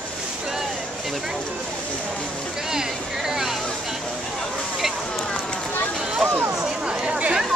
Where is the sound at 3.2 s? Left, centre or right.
Centre.